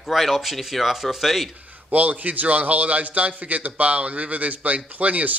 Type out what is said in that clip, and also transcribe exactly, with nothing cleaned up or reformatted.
Great option if you're after a feed. While the kids are on holidays, don't forget the Barwon River. There's been plenty of